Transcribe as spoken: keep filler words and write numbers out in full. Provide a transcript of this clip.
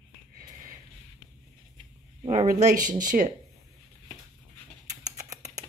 Our relationship.